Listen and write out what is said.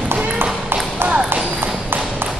2 love.